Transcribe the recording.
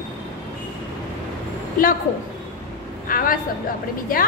લખો. આવા શબ્દો આપણે બીજા.